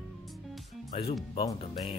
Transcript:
Mas o bom também